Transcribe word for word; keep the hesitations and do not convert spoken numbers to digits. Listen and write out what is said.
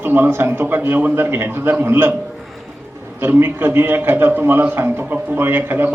तुम्हाला सांगतो का, जेवण जर घ्यायचं जर म्हणलं तर मी कधी एखादा तुम्हाला सांगतो का, पुढं एखाद्या.